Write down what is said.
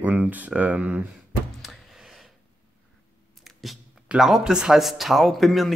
Und ich glaube, das heißt Tau, bin mir nicht.